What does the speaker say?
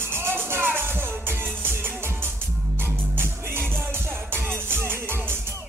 Legal chat business.